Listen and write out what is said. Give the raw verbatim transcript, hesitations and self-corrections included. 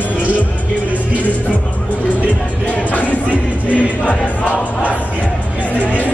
I can see the G, but it's all.